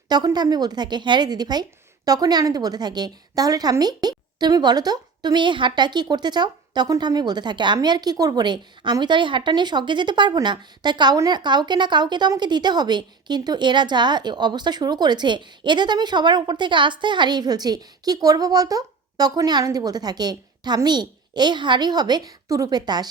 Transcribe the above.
তখন ঠাম্মি বলতে থাকে, হ্যাঁ রে দিদিভাই। তখনই আনন্দী বলতে থাকে, তাহলে ঠাম্মি তুমি বলো তো, তুমি এই হারটা কি করতে চাও? তখন ঠাম্মি বলতে থাকে, আমি আর কি করবো রে, আমি তো আর এই হারটা নিয়ে স্বর্গে যেতে পারবো না, তাই কাউকে না কাউকে তো আমাকে দিতে হবে। কিন্তু এরা যা অবস্থা শুরু করেছে, এতে তো আমি সবার উপর থেকে আস্থায় হারিয়ে ফেলছি, কি করবো বলতো? তখনই আনন্দী বলতে থাকে, ঠাম্মি এই হারই হবে তুরুপের তাস।